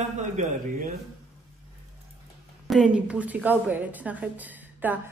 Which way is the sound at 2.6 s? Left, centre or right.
Centre.